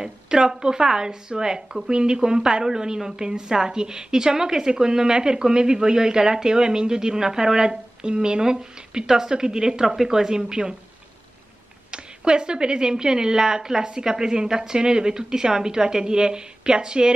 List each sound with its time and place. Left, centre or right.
0.0 s a woman's voice: right
11.9 s a woman's voice: right